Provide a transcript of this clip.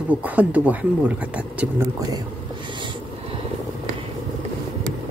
큰 두부 한 모를 갖다 집어넣을 거예요.